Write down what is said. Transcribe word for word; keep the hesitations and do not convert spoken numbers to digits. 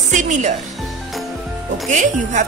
Similar. Okay, you have